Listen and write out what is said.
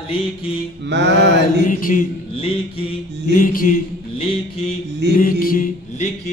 Liki. Maliki. Liki. Liki. Liki. Liki. Liki.